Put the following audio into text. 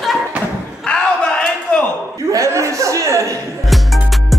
Ow, my ankle! You heavy as shit.